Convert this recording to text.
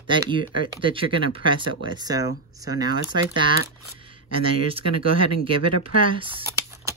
that you're gonna press it with. So now it's like that. And then you're just gonna go ahead and give it a press.